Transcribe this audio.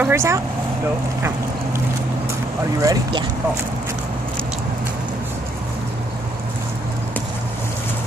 Hers out? No. Oh. Are you ready? Yeah. Oh.